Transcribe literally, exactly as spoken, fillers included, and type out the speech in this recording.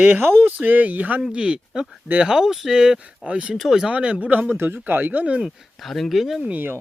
내 하우스에 이한기, 어? 내 하우스에 아, 이 신초가 이상하네, 물을 한번 더 줄까? 이거는 다른 개념이에요.